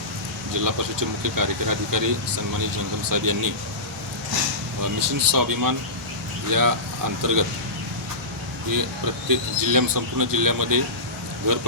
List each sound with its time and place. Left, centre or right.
0.6 s speech: right
4.8 s speech: right
9.3 s speech: right